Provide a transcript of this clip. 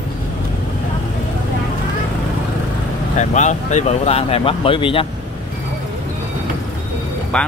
Thèm quá, thấy vợ của ta ăn thèm quá, mời quý vị nha. Bán.